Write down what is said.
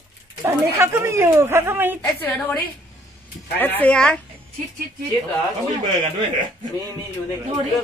ตอนนี้เขาก็ไม่อยู่เขาก็ไม่ ไอเสือโทรดิ เสือ ชิดชิดชิด ชิดเหรอ เขามีเบอร์กันด้วยเหรอ มีอยู่ใน โทรดิ